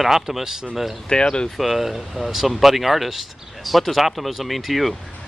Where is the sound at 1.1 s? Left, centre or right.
Centre.